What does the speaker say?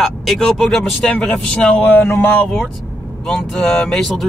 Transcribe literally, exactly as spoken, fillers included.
Ik hoop ook dat mijn stem weer even snel uh, normaal wordt. Want uh, meestal duurt